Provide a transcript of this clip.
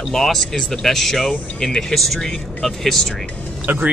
Lost is the best show in the history of history. Agree?